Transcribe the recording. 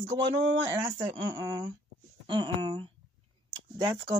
Going on? And I said, mm-mm, mm-mm. That's going